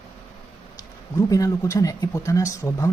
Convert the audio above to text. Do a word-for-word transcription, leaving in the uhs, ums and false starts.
Group એના લોકો છે ને એ પોતાના સ્વભાવ.